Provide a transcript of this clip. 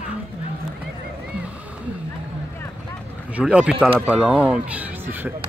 Joli. Oh putain, la palanque, c'est fait.